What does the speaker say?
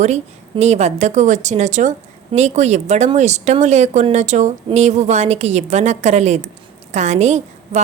నీ వద్దకు వచ్చినచో నీకు ఇవ్వడము ఇష్టము లేకున్నచో నీవు వానికి ఇవ్వనక్కరలేదు. కానీ.